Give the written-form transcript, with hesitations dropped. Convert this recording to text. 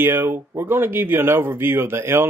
We're going to give you an overview of the L.